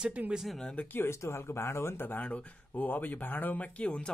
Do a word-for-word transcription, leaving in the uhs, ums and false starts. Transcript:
Setting basin भनेर त के हो? यस्तो खालको भाँडो हो नि त, भाँडो हो। अब यो भाँडोमा के हुन्छ?